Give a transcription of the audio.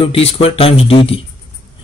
T square times dt.